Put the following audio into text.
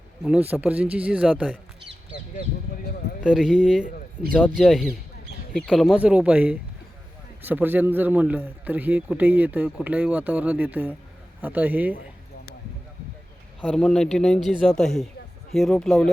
म्हणून सफरचंदची जी जात आहे, तर ही जात जी आहे ही कलमाचं रोप आहे. सफरचंद जर म्हणलं तर हे कुठेही येतं, कुठल्याही वातावरणात येतं. आता हे हार्मन 99 जी जात आहे, हे रोप लावल्या.